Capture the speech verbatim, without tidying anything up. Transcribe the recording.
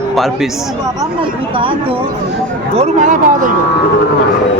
Per piece. গরু মারা পাওয়া যাবে।